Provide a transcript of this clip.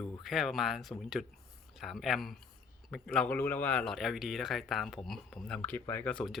อยู่แค่ประมาณ 0.3 แอมป์ เราก็รู้แล้วว่าหลอด LED ถ้าใครตามผมทำคลิปไว้ก็